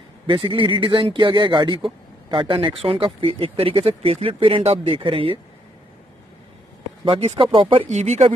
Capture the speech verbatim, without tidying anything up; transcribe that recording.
Basically redesign किया गया है गाड़ी को। टाटा नेक्सॉन का एक तरीके से फेसलिफ्ट वेरिएंट आप देख रहे हैं ये। बाकी इसका प्रॉपर ईवी का भी।